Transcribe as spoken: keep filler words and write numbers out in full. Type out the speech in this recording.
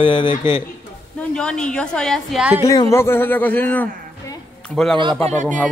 De, de que... Don Johnny, yo soy así. ¿Qué clima vos que de cocina? ¿Qué? Vos lavas la papa con jabón.